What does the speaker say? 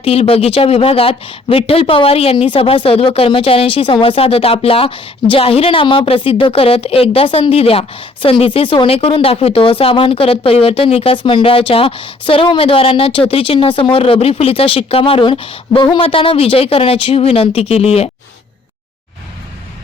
बगीचा विभागात विठ्ठल पवार यांनी सभासद व कर्मचाऱ्यांशी संवाद साधत आपला जाहीरनामा प्रसिद्ध करत एकदा संधी द्या, संधीचे सोने करून दाखवितो असं आवाहन करत परिवर्तन विकास मंडळाच्या सर्व उमेदवारांना छत्री चिन्हासमोर रबरी फुलीचा शिक्का मारून बहुमतानं विजयी करण्याची विनंती केली आहे.